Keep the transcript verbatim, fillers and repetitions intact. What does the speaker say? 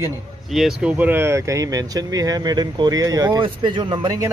ये इसके ऊपर कहीं मेंशन भी है मेड इन कोरिया या वो इस पे जो नंबरिंग है।